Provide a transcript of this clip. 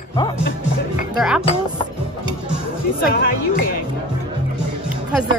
Oh, they're apples. It's like how you react. Because they're